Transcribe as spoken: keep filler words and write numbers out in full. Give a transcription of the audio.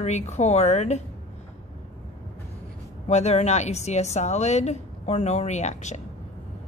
Record whether or not you see a solid or no reaction.